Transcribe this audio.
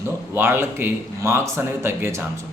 వాళ్ళకి మార్క్స్ అనేవి తగ్గే ఛాన్స్ ఉంది.